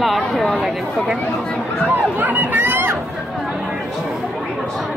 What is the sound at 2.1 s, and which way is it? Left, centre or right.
Speech, right.